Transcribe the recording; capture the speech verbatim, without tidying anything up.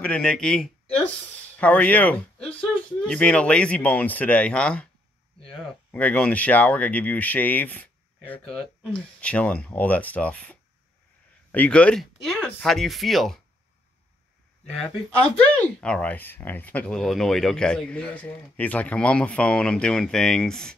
Nikki. Yes. How are you? You being a lazy bones today, huh? Yeah. We're gonna go in the shower. Gonna give you a shave. Haircut. Chilling, all that stuff. Are you good? Yes. How do you feel? You happy? Happy. All right. All right. Look a little annoyed. Okay. He's like, leave us alone. He's like, I'm on my phone. I'm doing things.